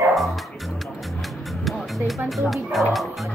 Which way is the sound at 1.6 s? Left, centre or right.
Centre.